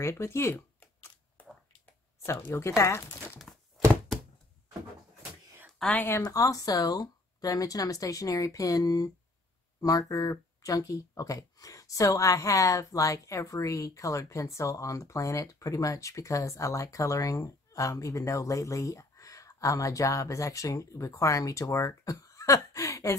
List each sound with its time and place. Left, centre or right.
0.0 s speech: left
2.2 s speech: left
5.8 s speech: centre
6.2 s speech: left